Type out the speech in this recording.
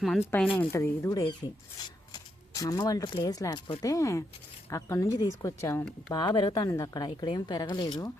Month పైన ఉంటుంది ఇది కూడా వేసి. మా అమ్మ వాళ్ళ ప్లేస్ లేకపోతే అక్కడ నుంచి తీసుకొచ్చాము. బాగా పెరుగుతానుంది అక్కడ, ఇక్కడ ఏం పెరగలేదు.